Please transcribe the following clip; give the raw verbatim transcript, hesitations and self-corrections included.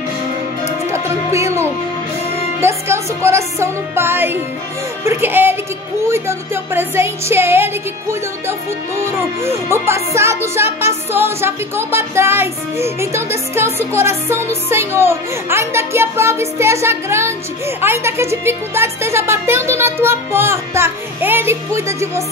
Fica tranquilo. Descansa o coração no Pai, porque é Ele que cuida do teu presente, é Ele que cuida do teu futuro. O passado já passou, já ficou para trás. Então descansa o coração no Senhor. Ainda que a prova esteja grande, ainda que a dificuldade esteja batendo na tua porta, Ele cuida de você.